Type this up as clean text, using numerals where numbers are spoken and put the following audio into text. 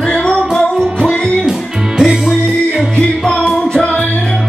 Riverboat queen, big wheel keep on turning.